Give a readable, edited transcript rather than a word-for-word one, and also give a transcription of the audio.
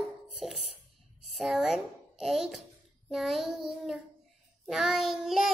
6, 7, 8, 9, 9.